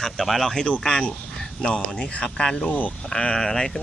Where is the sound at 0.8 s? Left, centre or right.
Left.